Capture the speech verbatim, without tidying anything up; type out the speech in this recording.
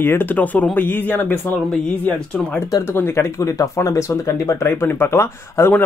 எடுத்துட்டோம். ஸோ ரொம்ப ஈஸியான பேஸ்னால ரொம்ப ஈஸியாக அடிச்சுட்டு நம்ம அடுத்தடுத்து கொஞ்சம் கிடைக்கக்கூடிய டஃப்பான பேஸ் வந்து கண்டிப்பாக ட்ரை பண்ணி பார்க்கலாம். அது கொஞ்சம்.